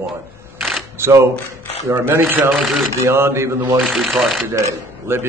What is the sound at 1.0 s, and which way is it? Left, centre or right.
Speech, right.